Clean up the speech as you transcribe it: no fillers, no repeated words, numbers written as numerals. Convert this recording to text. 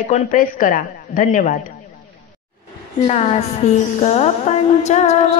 Icon press करा. धन्यवाद. नाशिक.